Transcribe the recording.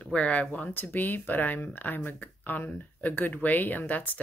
where I want to be, but I'm on a good way, and that's